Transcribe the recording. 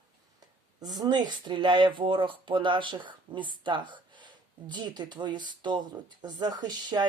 З них стріляє ворог по наших містах. Діти твої стогнуть, захищай.